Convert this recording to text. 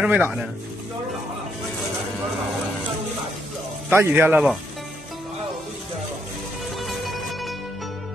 是没打呢？打几天了吧？